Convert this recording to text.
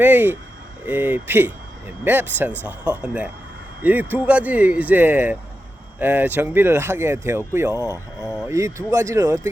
MAP, map 센서. 네. 이 두 가지 이제 정비를 하게 되었고요. 이 두 가지를 어떻게